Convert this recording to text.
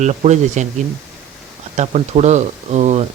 आपल्याला पुढे जायचे आणखीन. आता आपण थोडं.